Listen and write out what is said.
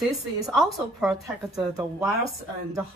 This is also protect the wires and